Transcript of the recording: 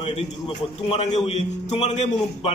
Ni juru bɛ fɔ tunkarankew ye, tunkaranke minnu ban.